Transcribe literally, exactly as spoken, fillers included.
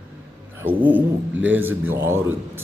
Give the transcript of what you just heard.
حقوقه لازم يعارض.